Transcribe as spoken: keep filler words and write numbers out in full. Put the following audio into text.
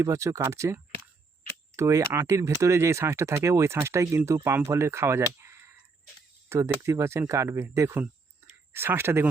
পাচ্ছ কাটছে। তো এই আঁটির ভেতরে যে শাঁসটা থাকে ওই শাঁসটাই কিন্তু পাম ফলের খাওয়া যায়। তো দেখতেই পাচ্ছেন কাটবে, দেখুন শাঁসটা দেখুন।